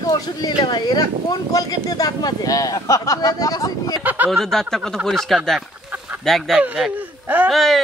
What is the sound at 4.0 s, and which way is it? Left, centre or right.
Speech, right.